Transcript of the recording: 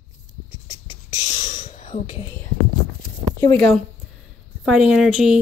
Okay. Here we go. Fighting Energy.